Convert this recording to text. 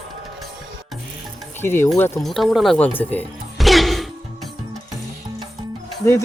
কি রে, ও এত মোটা মোটা নাক বানছে কে?